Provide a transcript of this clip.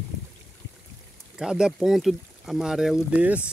Cada ponto amarelo desse.